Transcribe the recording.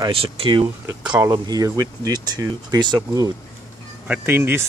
I secure the column here with these two pieces of wood. I think this